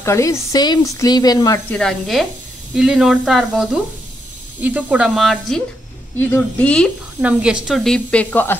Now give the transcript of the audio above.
Same sleeve ಏನು ಮಾಡ್ತೀರಾ ಹಂಗೆ ಇಲ್ಲಿ ನೋಡ್ತಾ ಇರ್ಬೋದು. ಇದು ಕೂಡ ಮಾರ್ಜಿನ್, ಇದು ಡೀಪ್, ನಮ್ಗೆ ಎಷ್ಟು ಡೀಪ್ ಬೇಕೋ.